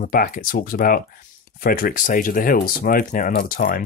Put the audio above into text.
The back it talks about Frederick Sage of the Hills. So I'm opening it another time.